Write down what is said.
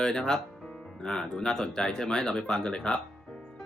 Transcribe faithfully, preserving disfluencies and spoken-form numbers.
เลยนะครับ อ่าดูน่าสนใจใช่ไหมเราไปฟังกันเลยครับ